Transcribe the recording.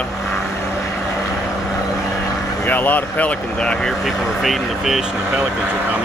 We got a lot of pelicans out here. People are feeding the fish and the pelicans are coming.